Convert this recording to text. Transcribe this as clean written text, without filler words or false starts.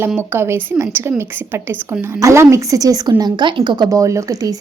ముక్క వేసి మంచిగా మిక్సీ పట్టేసుకున్నాను. అలా మిక్సీ చేసుకున్నాక ఇంకొక బౌల్లోకి తీసి.